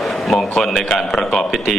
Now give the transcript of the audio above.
มงคลในการประกอบพิธี